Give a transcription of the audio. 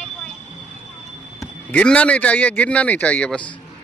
गिरना नहीं चाहिए, गिरना नहीं चाहिए बस।